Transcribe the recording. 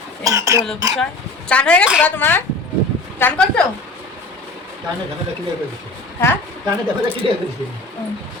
এই হলো বিষয়। চান হয়ে গেছে বা তোমার? চান করছো? হ্যাঁ।